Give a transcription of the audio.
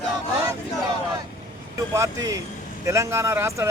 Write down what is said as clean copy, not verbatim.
Party Telangana రాష్ట్ర.